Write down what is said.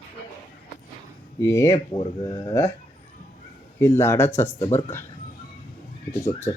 ये पोरग, हे लाडाच असतं बरं का. इथे झोप, चल.